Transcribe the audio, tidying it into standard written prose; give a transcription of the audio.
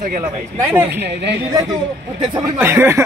गेला पाहिजे. नाही नाही नाही, तो त्याच्यामध्ये.